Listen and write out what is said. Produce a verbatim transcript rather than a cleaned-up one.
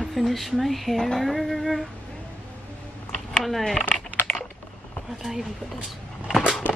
I finished my hair. I like, where did I even put this?